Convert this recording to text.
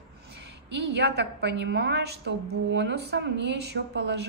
И я так понимаю, что бонусом мне еще положили.